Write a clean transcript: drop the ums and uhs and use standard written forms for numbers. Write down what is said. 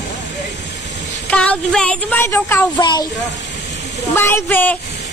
Carro velho, vai ver o carro velho. Vai ver.